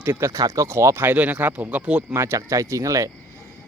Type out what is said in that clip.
ติดขัดก็ขออภัยด้วยนะครับ ผมก็พูดมาจากใจจริงนั่นแหละ